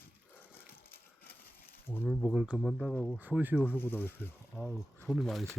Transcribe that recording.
오늘 먹을 것만 따가고 손 씻어서 보다 했어요. 아우, 손이 많이.